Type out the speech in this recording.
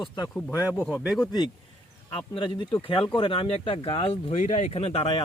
অবস্থা খুব ভয়াবহ, বেগতিক। আপনারা যদি একটু খেয়াল করেন, আমি একটা গাছ ধইরা এখানে দাঁড়ায়।